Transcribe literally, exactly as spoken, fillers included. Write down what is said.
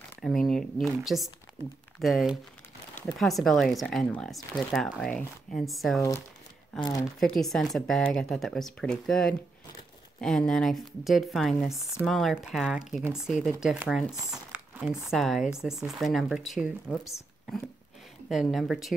I mean, you, you just, the, the possibilities are endless, put it that way. And so, um, fifty cents a bag, I thought that was pretty good. And then I did find this smaller pack. You can see the difference in size. This is the number two, whoops, the number two.